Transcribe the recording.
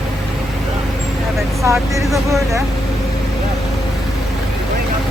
Evet, saatleri de böyle.